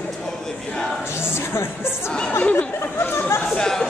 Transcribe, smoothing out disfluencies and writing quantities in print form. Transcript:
Totally be that. Jesus Christ. So.